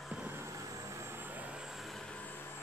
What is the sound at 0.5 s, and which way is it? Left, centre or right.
Vehicle, right.